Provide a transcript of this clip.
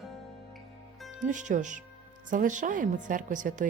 Ну що ж, залишаємо церкву Святої.